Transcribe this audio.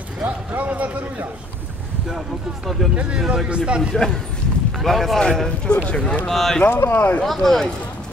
Brawo dla Torunia. Ja wokół stadionu żużlowego nie pójdzie. Dawaj! Dawaj! Dawaj!